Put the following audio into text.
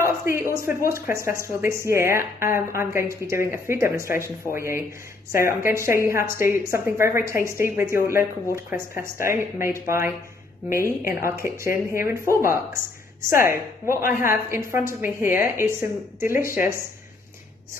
Of the Alresford Watercress Festival this year, I'm going to be doing a food demonstration for you. So I'm going to show you how to do something very, very tasty with your local watercress pesto made by me in our kitchen here in Four Marks. So what I have in front of me here is some delicious